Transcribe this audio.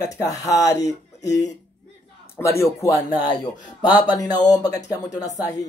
Katika hali waliokuwa nayo. Baba, ninaomba katika muda na saa hii.